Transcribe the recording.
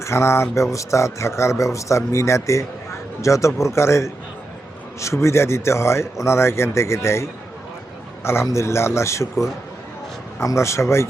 খানার ব্যবস্থা, থাকার ব্যবস্থা, মিনাতে যত প্রকারের সুবিধা দিতে হয় ওনারা এখান থেকে দেয়। আলহামদুলিল্লাহ, আল্লাহ শুকুর। আমরা সবাই।